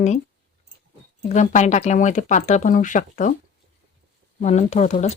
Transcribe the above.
एकदम पाणी टाकल्यामुळे ते पातळ पण होऊ शकतं, म्हणून थोडं थोडं.